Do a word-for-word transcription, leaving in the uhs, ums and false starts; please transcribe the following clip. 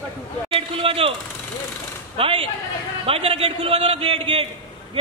Gate खुलवा दो भाई, भाई जरा गेट खुलवा दो ना, गेट गेट।